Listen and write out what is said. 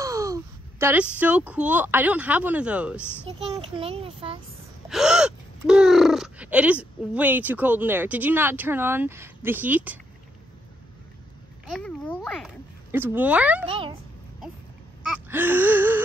That is so cool. I don't have one of those. You can come in with us. It is way too cold in there. Did you not turn on the heat? It's warm. It's warm? There.